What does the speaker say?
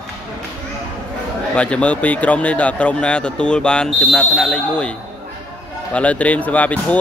បាទចាំមើលពីក្រុមនេះដល់ក្រុមណាទទួលបានចំណាត់ថ្នាក់លេខ1។ បាទឥឡូវត្រៀមសេវាពិធួ។